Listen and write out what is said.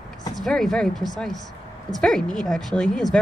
It's very, very precise. It's very neat, actually. He is very